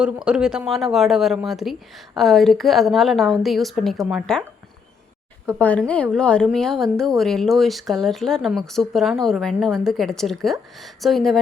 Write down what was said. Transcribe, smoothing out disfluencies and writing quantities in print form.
ஒரு விதமான வாடை வர மாதிரி இருக்குது. அதனால் நான் வந்து யூஸ் பண்ணிக்க மாட்டேன். இப்போ பாருங்கள், எவ்வளோ அருமையாக வந்து ஒரு எல்லோயிஷ் கலரில் நமக்கு சூப்பரான ஒரு வெண்ணெய் வந்து கிடச்சிருக்கு. ஸோ இந்த